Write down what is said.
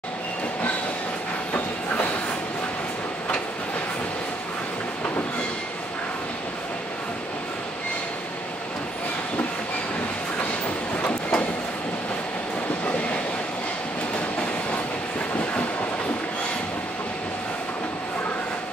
(no speech)